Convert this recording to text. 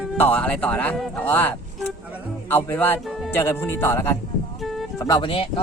ต่ออะไรต่อนะ แต่ว่า เอาเป็นว่าเจอกันพรุ่งนี้ต่อแล้วกัน สำหรับวันนี้ก็